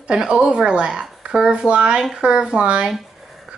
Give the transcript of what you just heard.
An overlap. Curved line, curved line,